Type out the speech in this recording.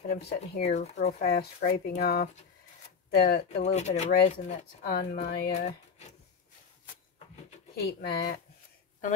But I'm sitting here real fast scraping off the little bit of resin that's on my heat mat.